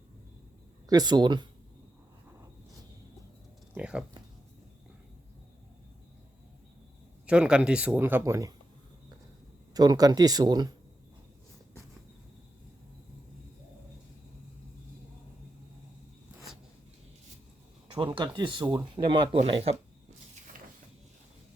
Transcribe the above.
คือ0นี่ครับ ชนกันที่0ครับวันนี้ ชนกันที่0ชนกันที่0ได้มาตัวไหนครับ